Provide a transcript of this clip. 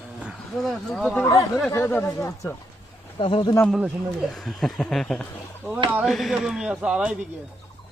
তাছাড়া তুই নাম বলেছেন না। ও ভাই 2.5 বিঘা জমি আছে, 2.5 বিঘা।